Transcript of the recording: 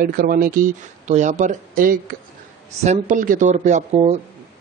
करवाने की। तो यहाँ पर एक सैंपल के तौर पे आपको।